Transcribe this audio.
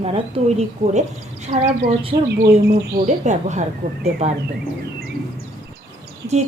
আপনারা তৈরি করে সারা বছর বয়মে ভরে ব্যবহার করতে পারবেন। যে।